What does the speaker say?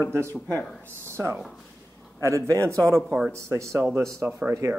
This repair. So, at Advance Auto Parts, they sell this stuff right here.